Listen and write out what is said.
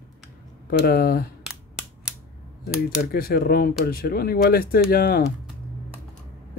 Para evitar que se rompa el shell. Bueno, igual este ya.